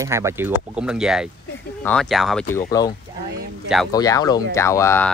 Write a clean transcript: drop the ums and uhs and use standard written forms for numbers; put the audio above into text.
Hai bà chị ruột cũng đang về. Đó, chào hai bà chị ruột luôn. Chào cô giáo luôn, chào.